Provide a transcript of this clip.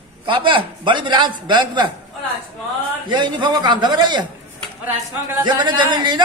कहाँ पे? बड़ी ब्रांच बैंक में। ये यूनिफॉर्म का काम था मेरा। ये मैंने जमीन ली ना।